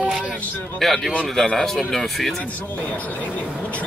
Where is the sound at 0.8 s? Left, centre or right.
Centre.